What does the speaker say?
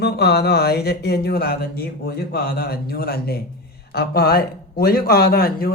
പാദം 1500 ആണെങ്കിൽ ഒരു പാദം 500 അല്ലേ? അപ്പോൾ ആ ഒരു പാദം 500.